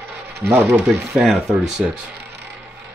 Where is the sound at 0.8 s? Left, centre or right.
Centre.